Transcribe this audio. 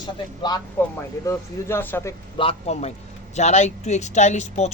সাথে black combine, এটা ফিরোজার সাথে ব্ল্যাক কম্বাইন। যারা একটু স্টাইলিশ।